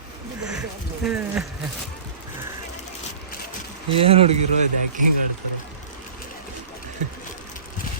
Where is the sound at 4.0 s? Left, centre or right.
Centre.